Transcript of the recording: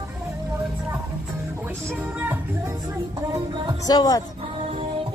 So what?